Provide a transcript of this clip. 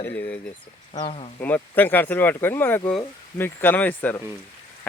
చేస్తారు. మొత్తం ఖర్చులు పట్టుకొని మనకు మీకు కనమే ఇస్తారు.